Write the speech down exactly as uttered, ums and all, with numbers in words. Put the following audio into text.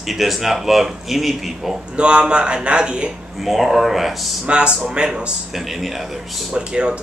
He does not love any people No ama a nadie more or less más o menos than any others. Que cualquier otro.